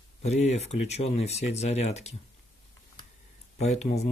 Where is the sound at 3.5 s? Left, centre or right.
Centre.